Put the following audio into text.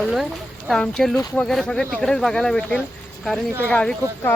चाललोय, तर आमचे लुक वगैरे सगळे तिकडेच बघायला भेटेल, कारण इथे गावी खूप.